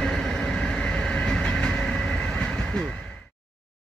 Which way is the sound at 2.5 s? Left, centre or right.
Centre.